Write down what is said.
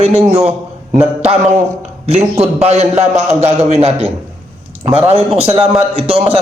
Ninyo na tamang lingkod bayan lamang ang gagawin natin. Marami pong salamat. Ito ang